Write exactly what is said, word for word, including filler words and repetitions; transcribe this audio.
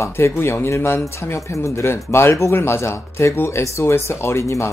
대구 영일만 참여 팬분들은 말복을 맞아 대구 에스오에스 어린이 마을.